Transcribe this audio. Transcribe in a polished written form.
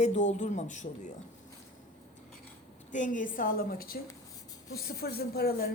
Doldurmamış oluyor. Dengeyi sağlamak için bu sıfır zımparaların.